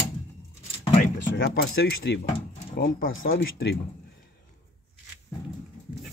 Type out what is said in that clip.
Aí, pessoal, já passei o estribo. Vamos passar o estribo.